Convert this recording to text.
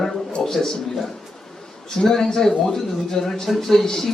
없앴습니다. 중요한 행사의 모든 의전을 철저히